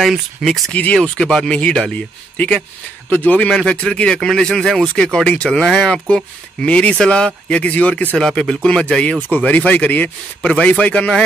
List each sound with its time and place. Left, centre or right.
0.4 s speech: centre
0.9 s a man's voice: centre; by 3.4 s left
3.4 s speech: centre
8.2 s a man's voice: centre